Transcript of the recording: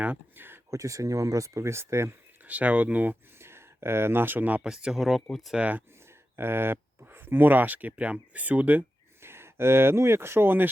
Хочу сьогодні вам розповісти ще одну нашу напасть цього року. Це мурашки прям всюди. Ну, якщо вони